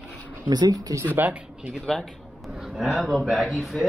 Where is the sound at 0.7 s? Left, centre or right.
Right.